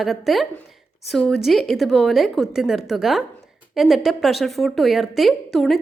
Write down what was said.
അകത്ത് സൂചി ഇതുപോലെ കുത്തി നിർത്തുക. എന്നിട്ട് പ്രഷർ ഫൂട്ട് ഉയർത്തി തുണി.